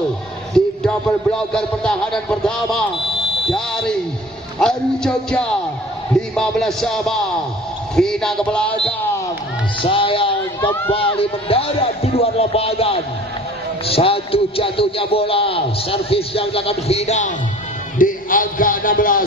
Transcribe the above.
Di double blocker pertahanan pertama dari RW Jogja. 15 sama. Vina ke belakang, sayang kembali mendarat di luar lapangan. Satu jatuhnya bola, servis yang dilakukan Vina di angka 16.